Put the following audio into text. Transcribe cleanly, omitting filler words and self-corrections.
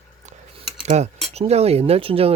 그러니까 춘장을 옛날 춘장을.